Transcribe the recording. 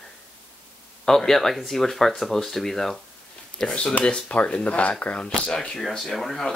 Oh, yep, I can see which part's supposed to be, though. It's this part in the background. Just out of curiosity, I wonder how